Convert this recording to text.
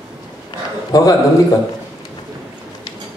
화가 안 납니까?